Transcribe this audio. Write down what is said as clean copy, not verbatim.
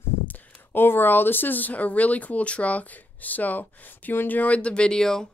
Overall, this is a really cool truck. So if you enjoyed the video,